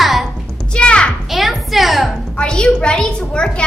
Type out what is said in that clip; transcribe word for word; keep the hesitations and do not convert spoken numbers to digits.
Jack, and Stone. Are you ready to work out?